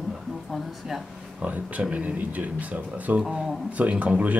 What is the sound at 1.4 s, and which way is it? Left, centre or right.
Speech, right.